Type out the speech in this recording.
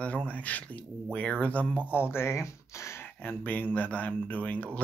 I don't actually wear them all day, and being that I'm doing